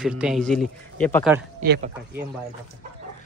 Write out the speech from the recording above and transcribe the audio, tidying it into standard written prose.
फिरते हैं इजीली। ये पकड़, ये पकड़, ये मोबाइल पकड़।